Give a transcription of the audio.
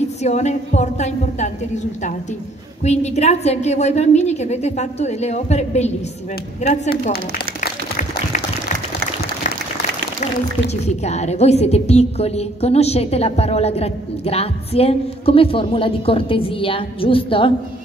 Porta importanti risultati. Quindi grazie anche a voi bambini che avete fatto delle opere bellissime. Grazie ancora. Vorrei specificare, voi siete piccoli, conoscete la parola grazie come formula di cortesia, giusto?